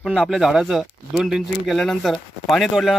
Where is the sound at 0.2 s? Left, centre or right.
Centre.